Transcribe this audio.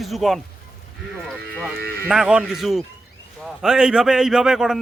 কিছু কন না, কন কিছু। এইভাবে এইভাবে করেন।